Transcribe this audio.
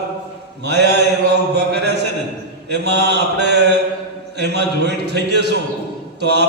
માયા એવા ઊભા કર્યા છે ને, એમાં આપણે એમાં જોઈન્ટ થઈ જશું તો.